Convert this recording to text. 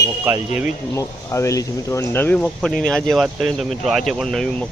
કાલ જેવી જ આવેલી છે મિત્રો. નવી મગફળીની આજે વાત કરીએ તો મિત્રો, આજે પણ નવી.